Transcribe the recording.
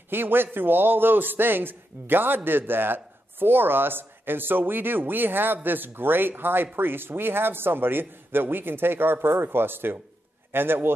He went through all those things. God did that for us. And so we do. We have this great high priest. We have somebody that we can take our prayer requests to and that will